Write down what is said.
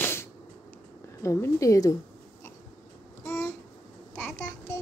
Oh, benda tu. Tak.